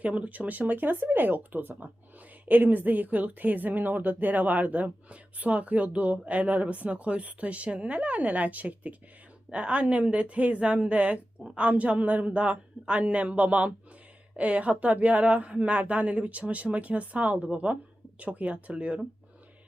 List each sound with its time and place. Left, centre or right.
0.0 s speech: right